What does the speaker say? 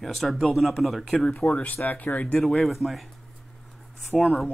Gotta start building up another Kid Reporter stack here. I did away with my former